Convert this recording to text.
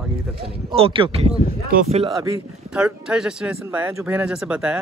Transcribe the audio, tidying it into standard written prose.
आगे की तरफ चलेंगे। ओके ओके, तो फिर अभी थर्ड डेस्टिनेशन पर आए हैं, जो भैया ने जैसे बताया।